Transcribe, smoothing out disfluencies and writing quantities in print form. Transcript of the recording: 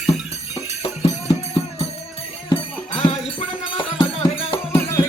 ఇప్పుడన్న మాట.